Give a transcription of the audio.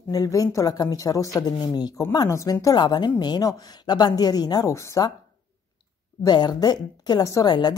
Nel vento la camicia rossa del nemico, ma non sventolava nemmeno la bandierina rossa verde che la sorella.